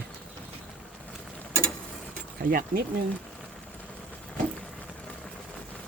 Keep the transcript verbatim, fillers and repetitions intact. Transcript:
ขยับนิดนึง